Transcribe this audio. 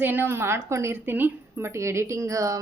ಏನೋ ಮಾಡ್ಕೊಂಡಿರ್ತೀನಿ, but editing.